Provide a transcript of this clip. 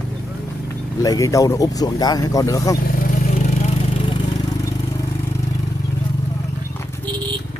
Lấy cái trâu nó úp xuống cá hay còn nữa không?